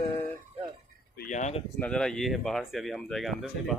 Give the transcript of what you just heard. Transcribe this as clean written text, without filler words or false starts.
तो यहाँ का कुछ नज़ारा ये है, बाहर से अभी हम जाएंगे अंदर से।